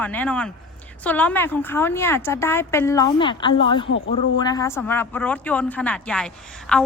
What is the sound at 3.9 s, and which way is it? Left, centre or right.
Speech, left.